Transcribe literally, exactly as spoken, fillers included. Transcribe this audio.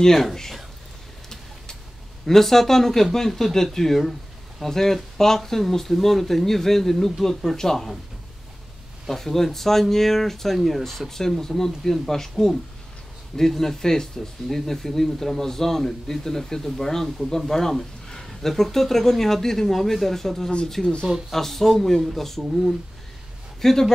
Njëherësh. Nëse ata nuk e bëjnë këtë detyrë, atëherë të paktën muslimanët e një vendi nuk duhet të përçahen. Ta fillojnë ca njerëz, ca njerëz, sepse muslimanët do të jenë bashkuar ditën e festës, ditën e fillimit të Ramazanit, ditën e Fitër Bajramit, Kurban Bajramit. Dhe për këtë tregon një hadith i Muhamedit alejhi salatu wasallam, në të cilin thotë: "As-sawmu yawma tasumun." Fitër.